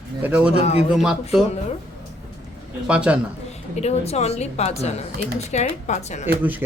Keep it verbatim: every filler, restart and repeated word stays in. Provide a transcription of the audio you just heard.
এটা ওজন কিন্তু Wow, এটা খুব মাত্র সুন্দর। পাঁচ আনা। এটা হচ্ছে অনলি পাঁচ আনা, একুশ ক্যারেট পাঁচ আনা। একুশ।